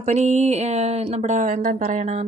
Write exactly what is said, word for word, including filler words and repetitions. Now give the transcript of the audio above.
അപ്പം ഈ നമ്മുടെ എന്താ പറയണ.